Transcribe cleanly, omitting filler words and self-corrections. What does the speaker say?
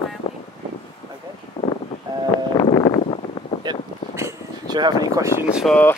Okay. Yep. Do you have any questions for